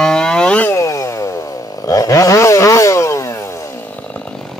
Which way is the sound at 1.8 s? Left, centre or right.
Left.